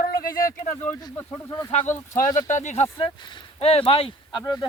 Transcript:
লোক এই জায়গায় কেনা যে ওইটুকু ছোট ছোট ছাগল 6000 টাকা দিয়ে খাচ্ছে। এ ভাই, আপনারা।